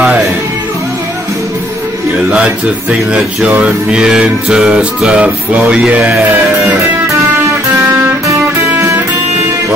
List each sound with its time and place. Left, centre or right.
2.3 s music: centre
4.0 s music: centre
8.6 s music: right